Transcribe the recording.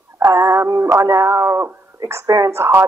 I now experience a high